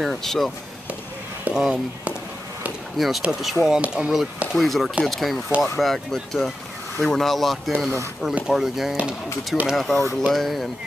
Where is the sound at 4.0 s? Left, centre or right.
Centre.